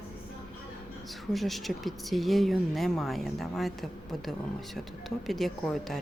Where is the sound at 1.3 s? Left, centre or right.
Centre.